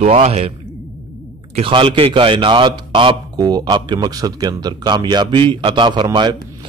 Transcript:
दुआ है कि खालिक़ कायनात आपको आपके मकसद के अंदर कामयाबी अता फरमाए।